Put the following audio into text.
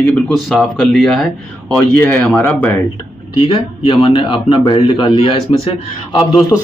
बिल्कुल साफ कर लिया है और ये है हमारा बेल्ट, ठीक है। ये हमने अपना बेल्ट निकाल लिया है इसमें से। अब दोस्तों।